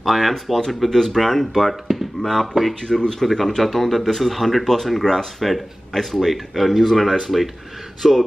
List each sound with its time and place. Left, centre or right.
0.0 s speech: centre
3.3 s speech: centre